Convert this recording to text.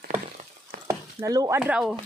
Naluad ra oh.